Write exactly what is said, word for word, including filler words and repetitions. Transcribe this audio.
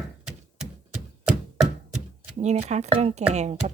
นี่นะคะ เครื่องแกง